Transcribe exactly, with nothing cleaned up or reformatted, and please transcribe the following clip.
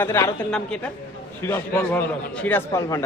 আপনাদের আড়তের নাম কি এটা? সিরাজ ফল ভান্ডার। সিরাজ ফল ভান্ডার।